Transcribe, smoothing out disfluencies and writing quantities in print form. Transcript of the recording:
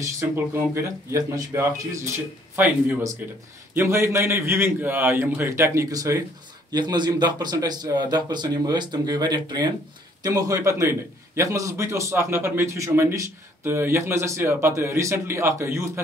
یہِ چھِ سِمپٕل کٲم کٔرِتھ۔ یَتھ منٛز چھِ بیٛاکھ چیٖز، یہِ چھِ فاین ویٖو حظ کٔرِتھ۔ یِم ہٲیِکھ نٔے نٔے ویٖوِنٛگ، یِم ہٲیِکھ ٹیکنیٖکٕس ہٲیِکھ، یَتھ منٛز یِم 10% اَسہِ، 10% یِم ٲسۍ، تِم گٔے واریاہ ٹرین۔ تِمو ہٲے پَتہٕ نٔے نٔے۔ یَتھ منٛز حظ بہٕ تہِ اوسُس اَکھ نفر، مےٚ تہِ ہیوٚچھ یِمَن نِش۔ تہٕ یَتھ منٛز اَسہِ پَتہٕ ریٖسٮ۪نٛٹلی اَکھ یوٗتھ۔